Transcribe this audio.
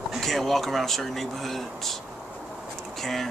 You can't walk around certain neighborhoods. You can't.